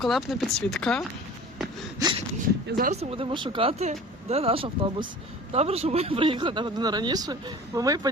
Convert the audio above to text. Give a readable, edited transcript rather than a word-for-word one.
Великолепна підсвітка. І зараз ми будемо шукати, де наш автобус. Добре, що ми приїхали на годину раніше, бо ми.